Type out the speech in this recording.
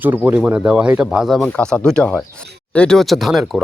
প্রচুর পরিমাণে দেওয়া হয়। এটা ভাজা এবং কাঁচা দুইটা হয়। এটা হচ্ছে ধানের কোড়া।